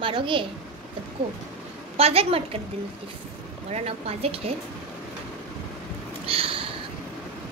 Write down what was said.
मारोगे सबको? पाजक मत कर देना सिर्फ, हमारा नाम पाजक है।